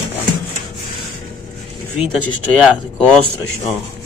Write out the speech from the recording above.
Widać jeszcze ja, tylko ostrość, no.